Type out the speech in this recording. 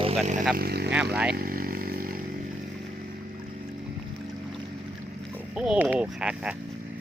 กันนี่นะครับ งามหลาย โอ้ ขา